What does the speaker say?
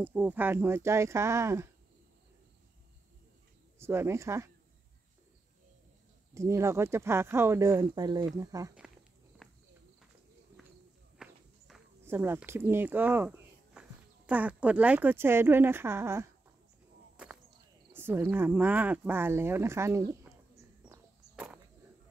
ปู่ผ่านหัวใจค่ะ สวยไหมคะ ทีนี้เราก็จะพาเข้าเดินไปเลยนะคะ สำหรับคลิปนี้ก็ ฝากกดไลค์กดแชร์ด้วยนะคะ สวยงามมากบานแล้วนะคะนี่